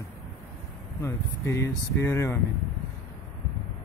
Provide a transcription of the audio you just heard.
Ну, с перерывами.